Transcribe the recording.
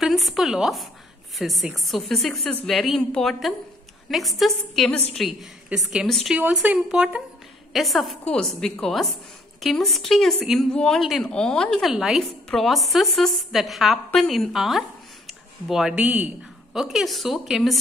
Principle of physics. So physics is very important. Next is chemistry. Is chemistry also important? Yes, of course, because chemistry is involved in all the life processes that happen in our body. Okay, so chemistry.